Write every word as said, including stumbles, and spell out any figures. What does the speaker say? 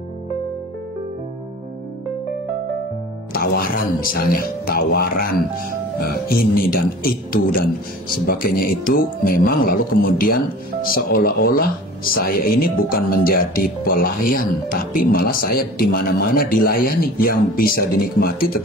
Tawaran misalnya, tawaran eh, ini dan itu dan sebagainya itu memang lalu kemudian seolah-olah saya ini bukan menjadi pelayan, tapi malah saya di mana-mana dilayani, yang bisa dinikmati.